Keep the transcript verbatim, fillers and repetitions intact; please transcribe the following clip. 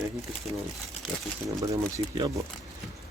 М'ягенько становиться. Зараз ми наберемо всіх яблук.